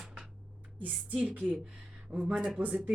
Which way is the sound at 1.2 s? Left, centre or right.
Right.